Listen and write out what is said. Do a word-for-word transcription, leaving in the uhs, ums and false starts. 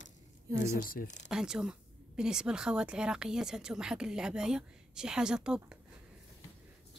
يوزر. هانتوما بالنسبة للخوات العراقيات، هانتوما حق العباية شي حاجة top.